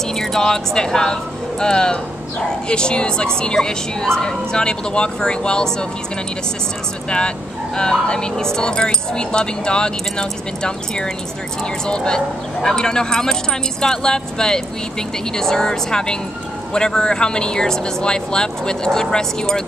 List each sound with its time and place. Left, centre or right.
0.1 s speech: centre
7.1 s speech: centre